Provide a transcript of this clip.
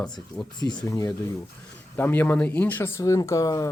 От цій свині я даю. Там є в мене інша свинка.